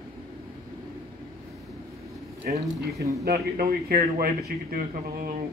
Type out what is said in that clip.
And you can don't get carried away, but you could do a couple of little